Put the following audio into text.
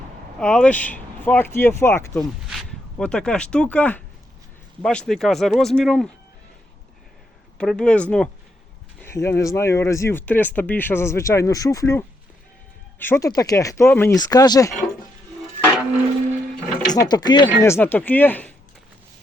Але ж факт є фактом. Отака штука. Бачите, яка за розміром. Приблизно, я не знаю, разів 300 більше за звичайну шуфлю. Що то таке? Хто мені скаже? Знатоки, не знатоки.